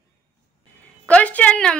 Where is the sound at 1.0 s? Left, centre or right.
Left.